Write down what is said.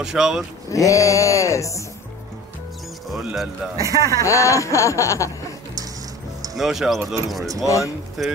Shower? Yes. Oh la la. No shower, don't worry. 1, 2.